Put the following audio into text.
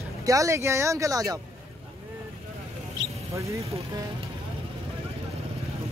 क्या लेके आए हैं अंकल आज आप? बजरी तोते हैं।